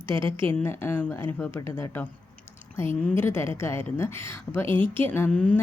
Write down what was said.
തിരക്ക് ഇന്ന് അനുഭവപ്പെട്ടത് കേട്ടോ. ഭയങ്കര തിരക്കായിരുന്നു. അപ്പോൾ എനിക്ക് നന്നായി.